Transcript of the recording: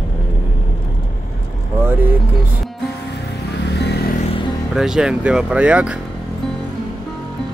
Проезжаем Девапраяг.